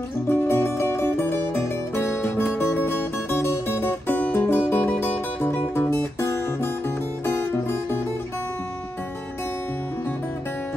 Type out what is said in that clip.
(no speech)